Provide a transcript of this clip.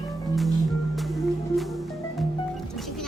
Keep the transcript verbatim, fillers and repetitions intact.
당신 그냥.